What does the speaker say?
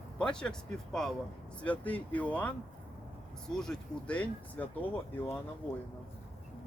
Бач, як співпало. Святий Іоанн служить у день святого Іоанна Воїна.